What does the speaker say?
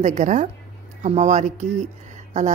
దగ్గర అమ్మవారికి అలా.